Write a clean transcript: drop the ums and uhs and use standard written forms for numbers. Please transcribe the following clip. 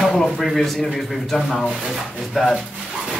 Couple of previous interviews we've done now is that.